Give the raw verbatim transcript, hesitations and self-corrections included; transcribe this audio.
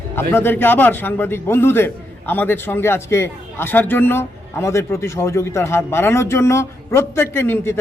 আপনাদেরকে আবার সাংবাদিক বন্ধুদের আমাদের সঙ্গে আজকে আসার জন্য, আমাদের প্রতি সহযোগিতার হাত বাড়ানোর জন্য প্রত্যেককে নিমতিতা।